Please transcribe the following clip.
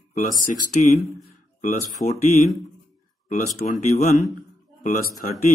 plus 16 plus 14 plus 21 plus 13।